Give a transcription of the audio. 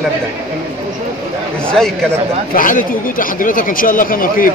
ده؟ إزاي الكلام ده؟ في حالة وجود حضرتك ان شاء الله كنقيب.